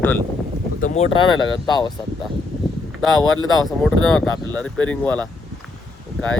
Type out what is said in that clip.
फक्त मोटर आणायला लागत 10 वाजता. आता 10 वाजले, 10 वाजता मोटर जाणार होता आपल्याला रिपेअरिंगवाला. काय.